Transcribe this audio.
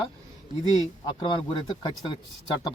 ఇది అక్రమానికి గురైతే ఖచ్చితంగా చట్ట.